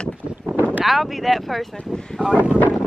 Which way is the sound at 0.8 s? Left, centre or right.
Centre.